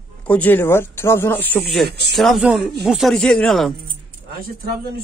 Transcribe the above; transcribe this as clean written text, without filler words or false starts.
Kocaeli var. Trabzon çok güzel. Trabzon, Bursa, Rize, Ünal. Ha işte Trabzon.